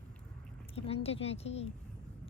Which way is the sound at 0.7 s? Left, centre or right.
Left.